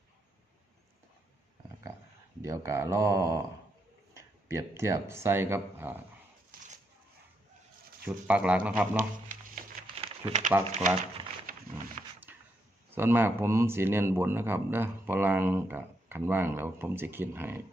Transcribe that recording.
ก็เดี๋ยวก็รอ เปรียบเทียบใส่กับ ชุดปักหลักนะครับเนาะ ชุดปักหลัก ส่วนมากผมสีเน้นบนนะครับเด้อพอล่างกับคันว่างแล้วผมสิคิดให้